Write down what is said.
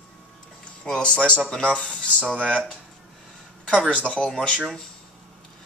We'll slice up enough so that it covers the whole mushroom.